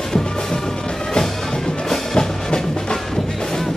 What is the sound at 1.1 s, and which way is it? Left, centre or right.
Music, centre.